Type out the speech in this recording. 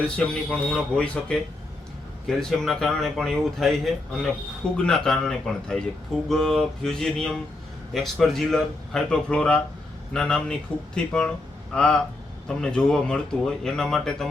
કેલ્શિયમની પણ ઉણપ હોઈ શકે. કેલ્શિયમના કારણે પણ એવું થાય છે અને ફૂગના કારણે પણ થાય છે. ફૂગ ફ્યુઝેરિયમ, એસ્પરજિલસ, ફાઇટોફ્લોરાના નામની ફૂગથી પણ આ તમને જોવા મળતું હોય. એના માટે.